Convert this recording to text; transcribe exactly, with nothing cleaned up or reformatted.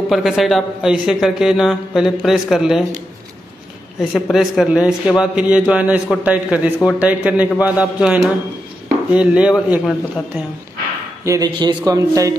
ऊपर का साइड आप ऐसे करके ना पहले प्रेस कर लें, ऐसे प्रेस कर लें। इसके बाद फिर ये जो है ना इसको टाइट कर दें। इसको टाइट करने के बाद आप जो है ना ये लेवल, एक मिनट बताते हैं हम। ये देखिए इसको हम टाइट।